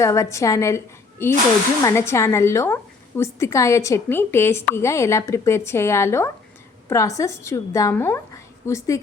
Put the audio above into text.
Our channel. ఈరోజు మన ఛానల్లో ఉస్తికాయ చట్నీ టేస్టీగా ఎలా ప్రిపేర్ చేయాలో ప్రాసెస్ చూద్దాము.